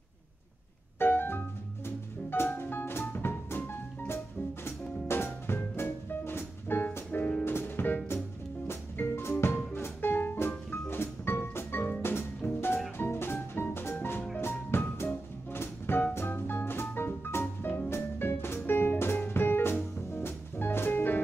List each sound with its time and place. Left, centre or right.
0.9 s music: left